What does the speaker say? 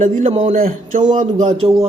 လက်သီးလက်မောင်းနဲ့ကျုံးဝါသူကကျုံးဝါ။